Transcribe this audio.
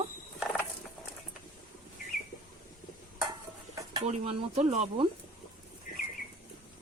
পরিমাণ মতো লবণ।